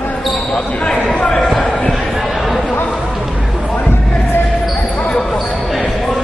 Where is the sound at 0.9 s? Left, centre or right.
Centre.